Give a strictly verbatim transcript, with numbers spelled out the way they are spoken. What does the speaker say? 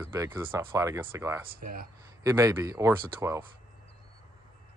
It's big because it's not flat against the glass. Yeah. It may be, or it's a twelve.